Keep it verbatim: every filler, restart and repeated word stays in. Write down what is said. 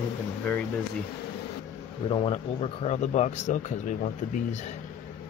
They've been very busy. We don't want to overcrowd the box though, because we want the bees.